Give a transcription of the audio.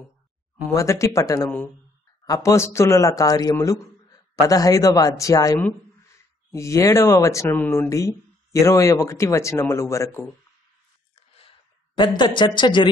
మొదటి పఠనము అపోస్తులుల కార్యములు 15వ అధ్యాయము 7వ వచనం నుండి 21 వచనములు వరకు. పెద్ద చర్చ.